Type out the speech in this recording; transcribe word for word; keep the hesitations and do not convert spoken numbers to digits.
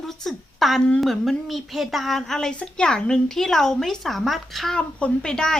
รู้สึกตันเหมือนมันมีเพดานอะไรสักอย่างหนึ่งที่เราไม่สามารถข้ามพ้นไปได้